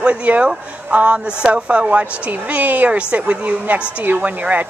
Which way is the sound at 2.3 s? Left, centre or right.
Right.